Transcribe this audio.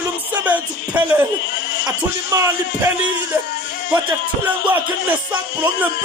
Umsebenzi kuphelele, athola imali iphelile, kodwa ekuthuleni kwakhe kunesambulo.